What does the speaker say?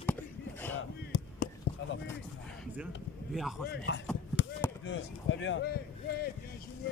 مزيان. Bien اخو. Deux, très bien.